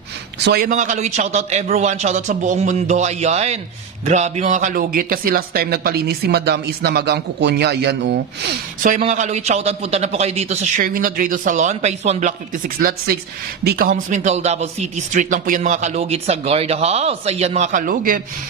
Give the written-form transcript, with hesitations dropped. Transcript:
So ayan mga kalugit, shoutout everyone, shoutout sa buong mundo, ayan. Grabe mga kalugit, kasi last time nagpalinis si Madam is namaga ang kuko niya, ayan oh. So ayan mga kalugit, shoutout, punta na po kayo dito sa Sherwin Ladrido Salon, Phase 1, Block 56, Lot 6, Deca Homes, Mintal, Davao City Street lang po yan mga kalugit sa Guard House. Ayan mga kalugit.